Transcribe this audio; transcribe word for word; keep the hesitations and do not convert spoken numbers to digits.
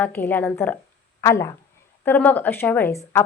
केल्यानंतर आला तर मग अशा वेळेस.